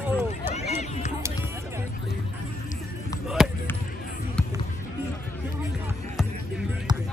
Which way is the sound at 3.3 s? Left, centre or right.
Centre.